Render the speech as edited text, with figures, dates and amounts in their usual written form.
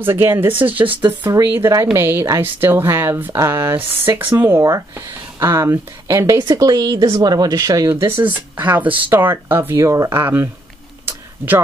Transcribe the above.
Again, this is just the 3 that I made. I still have 6 more. And basically, this is what I want to show you. This is how the start of your jar.